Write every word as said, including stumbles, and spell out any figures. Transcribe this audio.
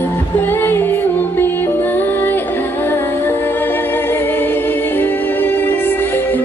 Pray you'll be my eyes.